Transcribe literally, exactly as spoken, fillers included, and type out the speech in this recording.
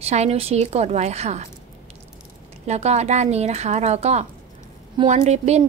ใช้นิ้วชี้กดไว้ค่ะ แล้วก็ด้านนี้นะคะเราก็ ม้วนริบบิ้น